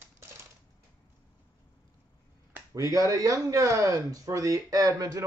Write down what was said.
We got a Young Guns for the Edmonton